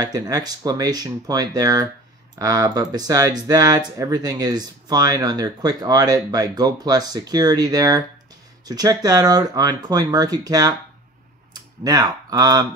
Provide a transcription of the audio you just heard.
An exclamation point there. But besides that, everything is fine on their quick audit by GoPlus Security there. So check that out on CoinMarketCap. Now,